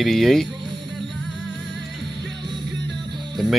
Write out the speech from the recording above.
88. The